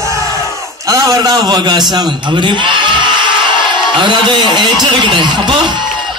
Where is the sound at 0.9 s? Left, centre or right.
Right.